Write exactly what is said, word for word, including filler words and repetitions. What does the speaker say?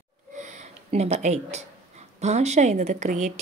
Number eight, ഭാഷ എന്നത് creative.